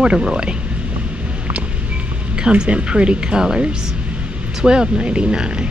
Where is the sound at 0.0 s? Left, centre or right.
Centre.